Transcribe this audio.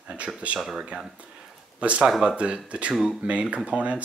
and trip the shutter again. Let's talk about the two main components.